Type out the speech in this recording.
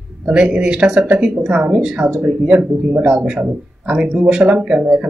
তাহলে এর স্ট্রাকচারটা কি? কোথাও আমি সাহায্যকারী ক্রিয়া ডু কিংবা ডাজ বসাবো। আমি ডু বসালাম কেন? এখানে।